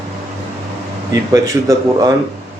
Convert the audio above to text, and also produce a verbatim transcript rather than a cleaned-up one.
ഈ പരിശുദ്ധ ഖുർആൻ.